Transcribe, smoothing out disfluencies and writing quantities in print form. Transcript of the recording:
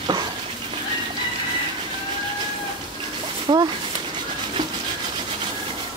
โอ้ย